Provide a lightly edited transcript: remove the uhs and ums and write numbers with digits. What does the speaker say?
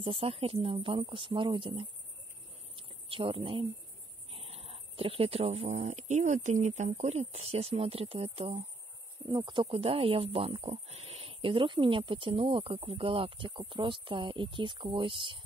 Засахаренную банку смородины черной, трехлитровую. И вот они там курят, все смотрят в эту, ну, кто куда, а я в банку. И вдруг меня потянуло, как в галактику, просто идти сквозь.